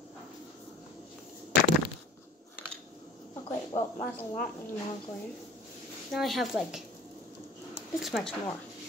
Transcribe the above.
Okay, well, that's a lot more glue. Now I have like this much more.